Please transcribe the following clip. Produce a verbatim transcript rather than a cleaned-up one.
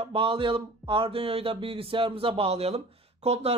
Bağlayalım. Arduino'yu da bilgisayarımıza bağlayalım. Kodlar.